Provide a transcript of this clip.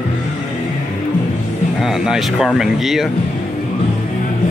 Ah, nice Karmann Ghia.